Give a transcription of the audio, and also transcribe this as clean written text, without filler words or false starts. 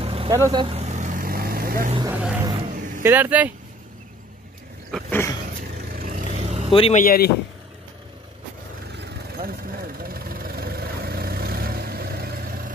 चलो सर, किधर से? पूरी मैयारी।